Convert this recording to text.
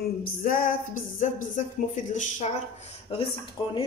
بزاف بزاف بزاف مفيد للشعر، غير صدقوني.